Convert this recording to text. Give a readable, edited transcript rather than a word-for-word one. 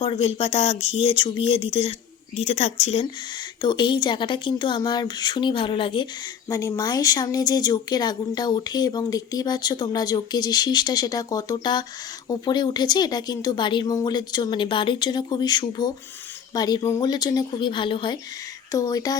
পর বেলপাতা ঘিয়ে চুবিয়ে দিতে দিতে থাকছিলেন। তো এই জায়গাটা কিন্তু আমার ভীষণই ভালো লাগে, মানে মায়ের সামনে যে যজ্ঞের আগুনটা ওঠে এবং দেখতেই পাচ্ছ তোমরা যজ্ঞের যে শীষটা সেটা কতটা ওপরে উঠেছে। এটা কিন্তু বাড়ির মঙ্গলের জন্য, মানে বাড়ির জন্য খুবই শুভ, বাড়ির মঙ্গলের জন্য খুবই ভালো হয়। তো এটা।